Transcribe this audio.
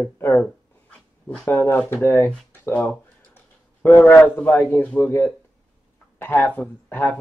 Or we found out today. So whoever has the Vikings will get half of